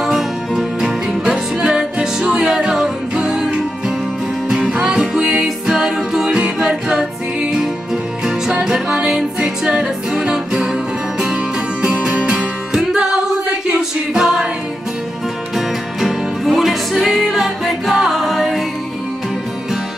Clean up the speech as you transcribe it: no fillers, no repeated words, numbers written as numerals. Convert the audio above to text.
Prin bărci și plete șuieră în vânt, aduc cu ei sărutul libertății și-al permanenței ce răsună în cânt. Când auzi de chiu și vai, pune șeile pe cai.